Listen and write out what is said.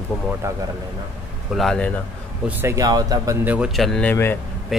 को मोटा कर लेना, फुला लेना। उससे क्या होता है, बंदे को चलने में।